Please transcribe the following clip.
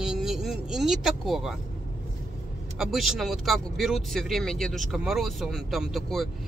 Не такого. Обычно вот как берут все время Дедушка Мороз, он там такой.